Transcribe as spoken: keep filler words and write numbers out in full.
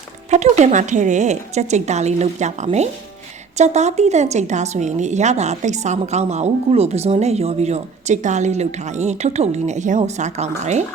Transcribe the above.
ဖက်ထုပ်ထဲမှာထည့်တဲ့ကြက်ကြိတ်သားလေးလုပ်ပြပါမယ်။ကြက်သားသီးသန့်ကြိတ်သားဆိုရင်လေအရသာသိပ်စားမကောင်းပါဘူး။ခုလိုပုစွန်နဲ့ရောပြီးတော့ကြိတ်သားလေးလုပ်ထားရင်ထုပ်ထုပ်လေးနဲ့အရမ်းကိုစားကောင်းပါတယ်။